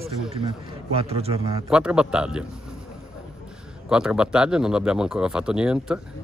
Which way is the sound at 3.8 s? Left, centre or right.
Centre.